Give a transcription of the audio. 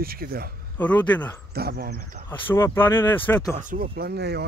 Deo. Rudina. Da, bome, da. A Suva planina je sve to. A Suva planina je.